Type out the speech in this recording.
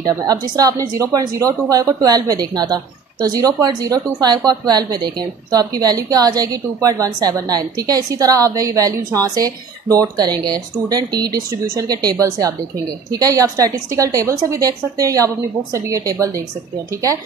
है। अब जिस तरह आपने 0.025 को 12 में देखना था, तो 0.025 को आप 12 में देखें तो आपकी वैल्यू क्या आ जाएगी 2.179, ठीक है। इसी तरह आप ये वैल्यू यहाँ से नोट करेंगे, student T distribution के टेबल से आप देखेंगे, ठीक है। या आप स्टैटिस्टिकल टेबल से भी देख सकते हैं या आप अपनी बुक से भी ये टेबल देख सकते हैं, ठीक है।